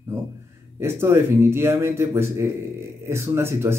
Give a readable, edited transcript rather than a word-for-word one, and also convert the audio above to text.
¿no? Esto definitivamente pues, es una situación.